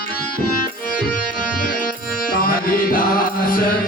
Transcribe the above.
Kalidas.